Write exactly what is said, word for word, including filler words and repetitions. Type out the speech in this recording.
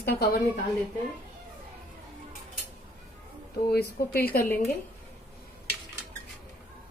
इसका कवर निकाल लेते हैं। तो इसको पील कर लेंगे।